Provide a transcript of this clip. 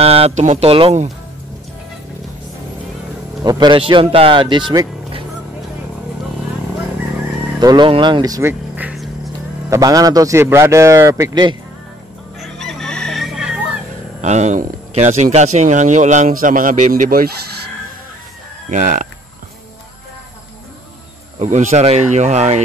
Tumutulong. Operasyon ta this week. Tulong lang this week. Tabangan na to si Brother Pikde. Ang kinasing-kasing hangyo lang sa mga BMD boys nga ug unsa ra inyo.